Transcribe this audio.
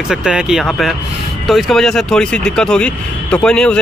सकते हैं कि यहाँ पे है, तो इसकी वजह से थोड़ी सी दिक्कत होगी, तो कोई नहीं, उसे।